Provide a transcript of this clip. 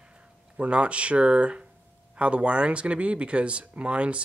We're not sure how the wiring's going to be because mine